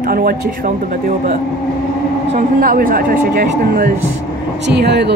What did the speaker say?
I know I just filmed the video, but something that I was actually suggesting was, see how